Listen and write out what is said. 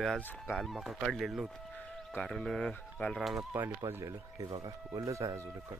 आज काल मका काढलेली नव्हती, कारण काल रानात पाणी पाजलेलं. हे बघा, ओलंच आहे अजून.